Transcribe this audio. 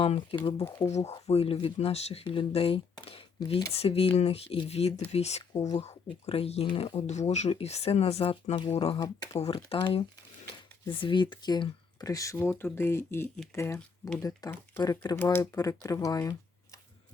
Уламки, вибухову хвилю від наших людей, від цивільних і від військових України. Одвожу і все назад на ворога повертаю. Звідки прийшло, туди і йде. Буде так. Перекриваю, перекриваю.